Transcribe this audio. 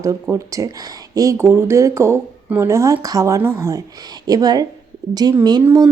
আদর করছে। এই গরুদেরকেও মনে হয় খাওয়ানো হয়। এবার যে মেন।